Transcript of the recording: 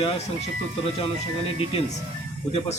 त्या संक्षिप्त उत्तराच्या अनुषंगाने डिटेल्स उद्यापासून.